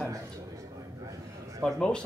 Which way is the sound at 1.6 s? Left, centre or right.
Centre.